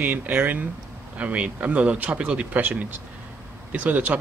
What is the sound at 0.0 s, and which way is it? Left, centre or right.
Speech, right.